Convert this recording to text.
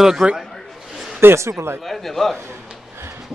They look great. They are super light. They look.